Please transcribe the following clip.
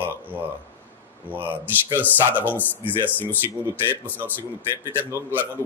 uma descansada, vamos dizer assim, no segundo tempo, no final do segundo tempo, e terminou levando